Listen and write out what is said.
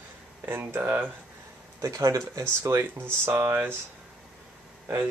And they kind of escalate in size. As